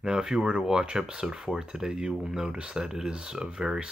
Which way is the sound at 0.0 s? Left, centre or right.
Centre.